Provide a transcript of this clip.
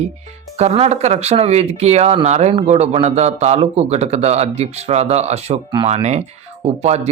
ಕರ್ನಾಟಕ ರಕ್ಷಣಾ ವೇದಿಕೆಯ ನಾರಾಯಣಗೌಡ ಬಣದ ತಾಲೂಕು ಘಟಕದ ಅಧ್ಯಕ್ಷರಾದ ಅಶೋಕ್ ಮಾನೆ, ಉಪಾಧ್ಯಕ್ಷ.